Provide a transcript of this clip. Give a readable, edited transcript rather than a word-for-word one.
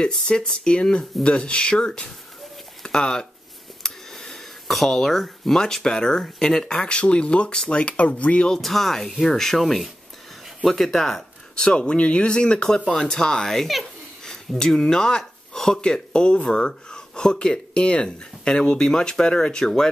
It sits in the shirt collar much better, and it actually looks like a real tie. Here, show me. Look at that. So when you're using the clip-on tie, do not hook it over, hook it in, and it will be much better at your wedding.